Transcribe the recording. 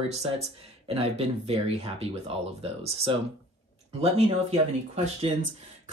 Sets, and I've been very happy with all of those. So let me know if you have any questions.